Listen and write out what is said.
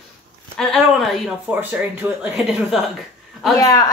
I don't want to, you know, force her into it like I did with UGG. Yeah,